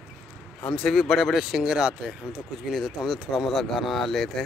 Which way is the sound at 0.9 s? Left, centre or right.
Centre.